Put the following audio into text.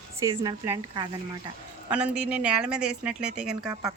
Seasonal plant కాదనమాట. మనం దీన్ని నేల మీద వేసినట్లయితే కనుక పక్క